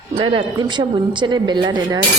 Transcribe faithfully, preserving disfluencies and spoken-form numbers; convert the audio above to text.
ನಾನು ಹತ್ತು ನಿಮಿಷ ಮುಂಚೆನೇ ಬೆಲ್ಲ ನೆನೆ.